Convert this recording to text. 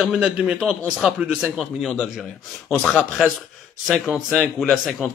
من 2030, on sera plus de 50 millions d'Algériens. On sera presque 55 ولا 50.